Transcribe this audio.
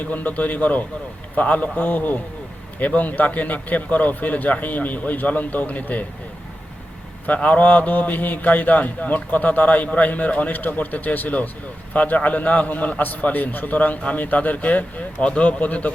অগ্নিকুণ্ড তৈরি করো। ফাআলকুহু, এবং তাকে নিক্ষেপ করো, ফিল জাহিমি, ওই জ্বলন্ত অগ্নিতে। ফাআরাদু বিহি কাইদান, মোট কথা তারা ইব্রাহিমের অনিষ্ট করতে চেয়েছিল। ফাজআলনাহুমুল আসফালিন, সুতরাং আমি তাদেরকে অধঃপতিত।